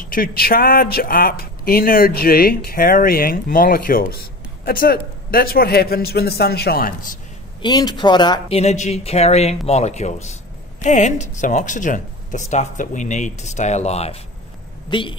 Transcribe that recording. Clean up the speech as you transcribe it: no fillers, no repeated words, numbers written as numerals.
To charge up energy carrying molecules. That's it. That's what happens when the sun shines. End product, energy carrying molecules. And some oxygen, the stuff that we need to stay alive. The